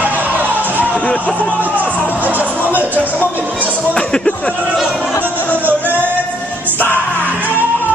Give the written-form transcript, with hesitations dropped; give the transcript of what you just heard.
Just a moment, just a moment, just a moment. Let's start!